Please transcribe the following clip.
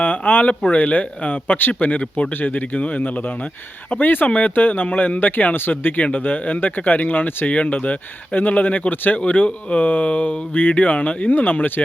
ആലപ്പുഴയിലെ പക്ഷിപ്പനി റിപ്പോർട്ട് ചെയ്തിരിക്കുന്നു എന്നുള്ളതാണ്. അപ്പോൾ ഈ സമയത്ത് നമ്മൾ എന്തൊക്കെയാണ് ശ്രദ്ധിക്കേണ്ടത്, എന്തൊക്കെ കാര്യങ്ങളാണ് ചെയ്യേണ്ടത് എന്നുള്ളതിനെക്കുറിച്ച് ഒരു വീഡിയോ ആണ് ഇന്ന് നമ്മൾ ചെയ്യാൻ.